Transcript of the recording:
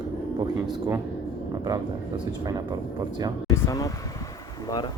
Po chińsku. Naprawdę dosyć fajna porcja. Sanok, bar.